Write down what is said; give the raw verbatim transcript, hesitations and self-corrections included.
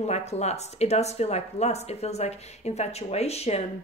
Like lust. It does feel like lust. It feels like infatuation.